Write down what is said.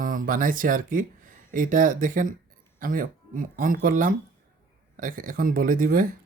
বানাইছে আর কি। এইটা দেখেন, আমি অন করলাম, এখন বলে দিবে।